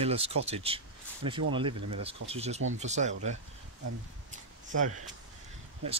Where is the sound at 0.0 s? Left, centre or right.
Centre.